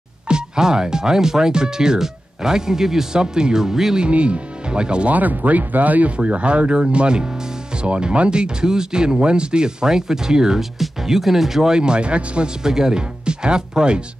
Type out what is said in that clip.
Hi, I'm Frank Vetere, and I can give you something you really need, like a lot of great value for your hard-earned money. So on Monday, Tuesday, and Wednesday at Frank Vetere's, you can enjoy my excellent spaghetti, half price.